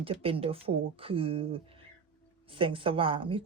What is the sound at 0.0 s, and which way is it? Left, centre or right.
Speech, right.